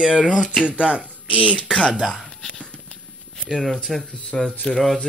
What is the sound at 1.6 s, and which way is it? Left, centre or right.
Speech, centre.